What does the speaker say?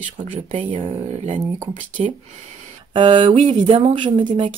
Je crois que je paye la nuit compliquée. Oui, évidemment que je me démaquille.